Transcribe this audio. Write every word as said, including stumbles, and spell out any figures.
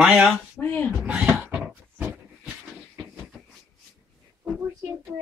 Maya. Maya. Maya.